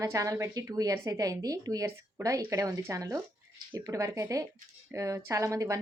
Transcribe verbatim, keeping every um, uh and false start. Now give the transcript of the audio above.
మన ఛానల్ పెట్టి two years అయితే అయింది. టూ ఇయర్స్ కూడా ఇక్కడే ఉంది ఛానల్. ఇప్పటి వరకు అయితే చాలామంది వన్.